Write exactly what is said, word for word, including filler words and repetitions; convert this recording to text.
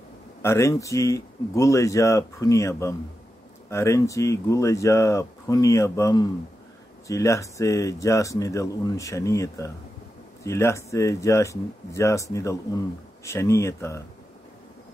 Arenchi gule ja phunia bam, arenchi gule ja phunia bam, चिल्यासे जास निदल उन शनियता, चिल्यासे जास जास निदल उन शनियता।